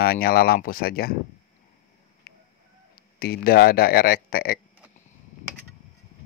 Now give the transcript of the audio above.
Nyala lampu saja, tidak ada RX TX.